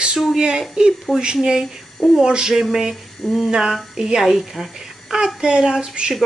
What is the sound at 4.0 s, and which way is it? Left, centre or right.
Speech, centre.